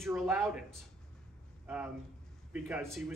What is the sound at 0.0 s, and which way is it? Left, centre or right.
Speech, centre.